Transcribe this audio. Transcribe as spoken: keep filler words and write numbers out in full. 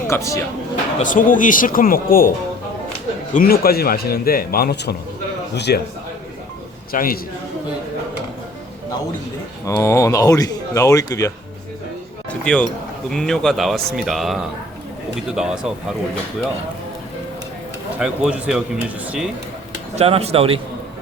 값이야. 그러니까 소고기 실컷 먹고 음료까지 마시는데 만 오천 원. 무제한. 짱이지. 나오리인데? 어, 나오리, 나오리급이야. 드디어 음료가 나왔습니다. 고기도 나와서 바로 올렸고요. 잘 구워주세요, 김유주 씨. 짠합시다, 우리.